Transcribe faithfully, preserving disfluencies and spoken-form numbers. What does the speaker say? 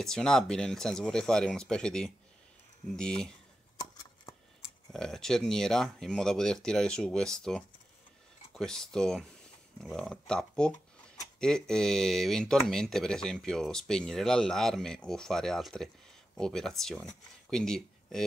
Direzionabile, nel senso vorrei fare una specie di, di eh, cerniera in modo da poter tirare su questo, questo uh, tappo e, e eventualmente per esempio spegnere l'allarme o fare altre operazioni. Quindi.